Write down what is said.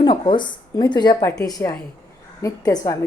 नकोस, मी तुझ्या पाठीशी आहे. नित्य स्वामी.